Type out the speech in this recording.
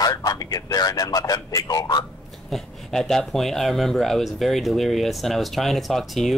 Fire department gets there and then let them take over. At that point, I remember I was very delirious and I was trying to talk to you.